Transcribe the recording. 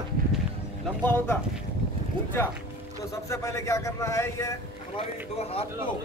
लंबा होता, ऊंचा। तो सबसे पहले क्या करना है, ये हमारी दो हाथ को।